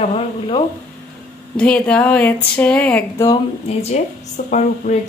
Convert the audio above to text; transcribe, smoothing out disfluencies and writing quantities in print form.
কাভারগুলো ধুয়ে দেওয়া হয়েছে একদম, এই যে সোফার উপরে।